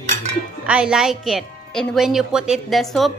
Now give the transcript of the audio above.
I like it. And when you put it the soup,